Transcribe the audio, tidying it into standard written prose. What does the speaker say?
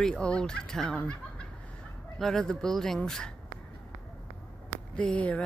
Very old town. A lot of the buildings, they're